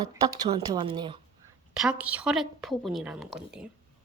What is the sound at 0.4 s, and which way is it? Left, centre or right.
Speech, centre.